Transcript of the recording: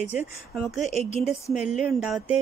നമുക്ക് എഗ്ഗിന്റെ സ്മെല്ല് ഉണ്ടാവത്തേ.